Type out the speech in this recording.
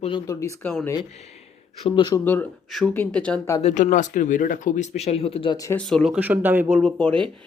পর্যন্ত ডিসকাউন্টে সুন্দর সুন্দর শু কিনতে চান, তাদের জন্য আজকের ভিডিওটা খুবই স্পেশালি হতে যাচ্ছে। সো লোকেশনটা আমি বলবো পরে।